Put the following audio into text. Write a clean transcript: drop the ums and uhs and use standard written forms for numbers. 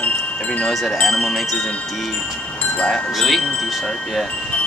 Every noise that an animal makes is in D flat or Really? something? D sharp, yeah.